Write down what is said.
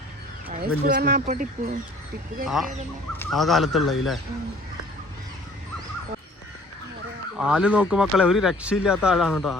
വലിയ സ്കൂൾ. അപ്പൊ ടിപ്പു ആ കാലത്തുള്ള ഇല്ലേ? ആല് നോക്ക് മക്കളെ, ഒരു രക്ഷയില്ലാത്ത ആളാണ് കേട്ടോ.